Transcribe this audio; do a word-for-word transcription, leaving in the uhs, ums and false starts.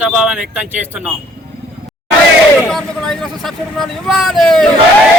ప్రభావం వ్యక్తం చేస్తున్నాం. కార్మికులు ఐదు లక్షల సబ్సిడీ రుణాలు ఇవ్వాలి.